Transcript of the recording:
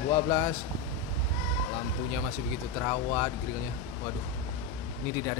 12. Lampunya masih begitu terawat, grillnya. Waduh, ini tidak ada.